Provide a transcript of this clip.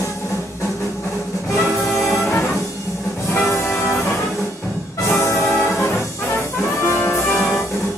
(no speech)